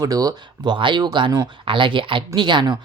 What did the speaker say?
వాయువుగాను అలాగే అగ్నిగాను.